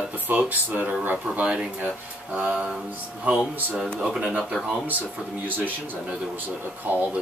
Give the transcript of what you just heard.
The folks that are providing homes, opening up their homes for the musicians. I know there was a call.